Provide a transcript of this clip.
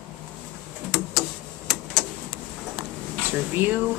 Let's review.